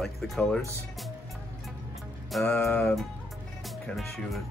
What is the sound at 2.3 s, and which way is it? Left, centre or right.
Speech, centre.